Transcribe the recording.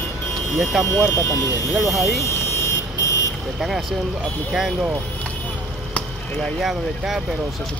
Y está muerta también. Míralos ahí. Que están haciendo, aplicando el allá donde está, pero se supone.